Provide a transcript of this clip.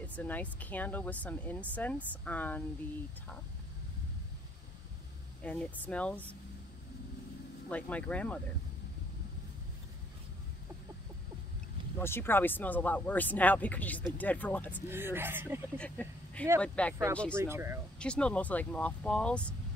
It's a nice candle with some incense on the top. And it smells like my grandmother. Well, she probably smells a lot worse now because she's been dead for lots of years. Yep, but back then she smelled mostly like mothballs.